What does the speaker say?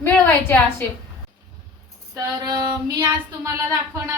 मिळवायचे असेल. तर मी आज तुम्हाला दाखवणार.